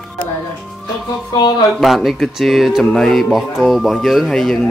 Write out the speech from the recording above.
បាទនេះគឺជាចំណីរបស់គោរបស់យើងហើយយើង។